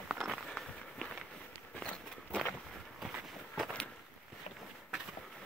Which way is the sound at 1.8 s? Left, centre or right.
Centre.